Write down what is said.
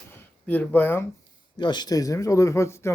Bir bayan, yaşlı teyzemiz. O da vefat ettikten